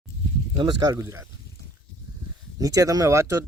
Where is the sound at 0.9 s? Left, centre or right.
Right.